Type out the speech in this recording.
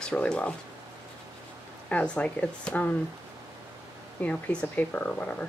Really well as like its own, you know, piece of paper or whatever.